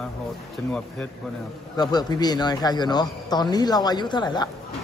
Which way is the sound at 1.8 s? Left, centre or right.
Centre.